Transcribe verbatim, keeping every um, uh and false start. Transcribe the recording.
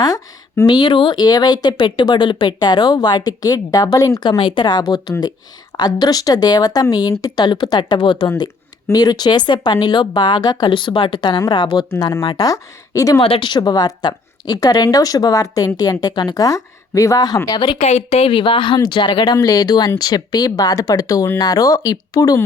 మీరు ఏవైతే పెట్టుబడులు పెట్టారో వాటికి డబల్ ఇన్కమ్ అయితే రాబోతుంది. అదృష్ట దేవత మీ ఇంటి తలుపు తట్టబోతుంది. మీరు చేసే పనిలో బాగా కలుసుబాటుతనం రాబోతుందన్నమాట. ఇది మొదటి శుభవార్త. ఇక రెండవ శుభవార్త ఏంటి అంటే కనుక వివాహం. ఎవరికైతే వివాహం జరగడం లేదు అని చెప్పి బాధపడుతూ ఉన్నారో ఇప్పుడు.